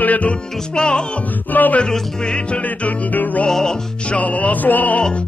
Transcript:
Do splaw, love it do sweet, do do raw, sha la la.